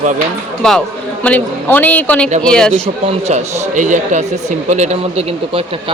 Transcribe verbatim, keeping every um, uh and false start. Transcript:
পাবেন। বাও, মানে অনেক অনেক ইয়ে আছে। দুশো পঞ্চাশ। এই যে একটা আছে সিম্পল, এটার মধ্যে কিন্তু কয়েকটা।